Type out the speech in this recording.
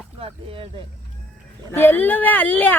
ಎಲ್ಲುವೆ ಅಲ್ಲಿ.